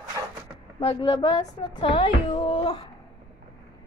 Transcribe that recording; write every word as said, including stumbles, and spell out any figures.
Maglabas na tayo.